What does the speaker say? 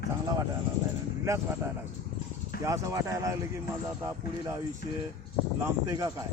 चांगला वाटायला लागला, रिलॅक्स वाटायला लागलं की असं वाटायला लागलं की माझं आता पुढील आयुष्य लांबते का काय.